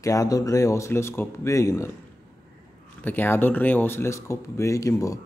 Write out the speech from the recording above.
Cathode ray oscilloscope ഉപയോഗിക്കുന്നത്. അപ്പോൾ cathode ray oscilloscope ഉപയോഗിക്കുമ്പോൾ